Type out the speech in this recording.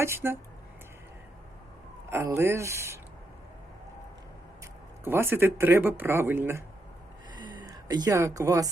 Смачно, але ж квасити треба правильно. Я квасила.